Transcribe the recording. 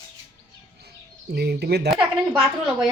నీ ఇంటి మీద అక్కడ నేను బాత్రూంలో పోయి.